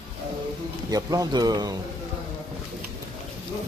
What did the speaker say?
Il y a plein de.